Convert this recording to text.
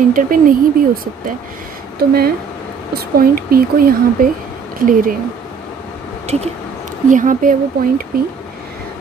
Centre पे नहीं भी हो सकता है, तो मैं उस पॉइंट P को यहाँ पे ले रही हूँ, ठीक है। यहाँ पे है वो पॉइंट P।